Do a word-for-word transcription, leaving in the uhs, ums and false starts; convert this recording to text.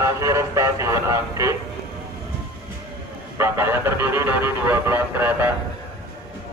Akhir stasiun Angke. Rangkaian terdiri dari dua belas kereta.